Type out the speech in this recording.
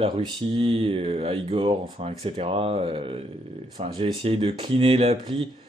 La Russie, à Igor, enfin, etc. Enfin, j'ai essayé de cleaner l'appli.